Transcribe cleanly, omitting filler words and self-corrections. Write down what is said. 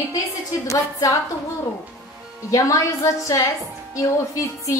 2020 року я маю за честь і офіційно.